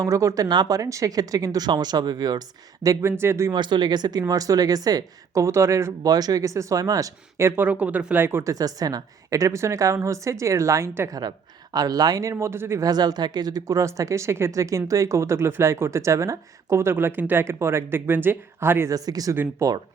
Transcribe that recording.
সংগ্রহ করতে না পারেন সেক্ষেত্রে কিন্তু সমস্যা হবে ভিউয়ার্স। দেখবেন যে 2 মাস চলে গেছে, 3 মাস চলে গেছে, কবুতরের বয়স হয়ে গেছে 6 মাস, এরপরও কবুতর ফ্লাই করতে চাচ্ছে না। এটার পিছনে কারণ হচ্ছে যে এর লাইনটা খারাপ। আর লাইনের মধ্যে যদি ভেজাল থাকে, যদি ক্রস থাকে, সেক্ষেত্রে কিন্তু এই কবুতরগুলো ফ্লাই করতে চাবে না। কবুতরগুলো কিন্তু একের পর এক দেখবেন যে হারিয়ে যাচ্ছে কিছুদিন পর।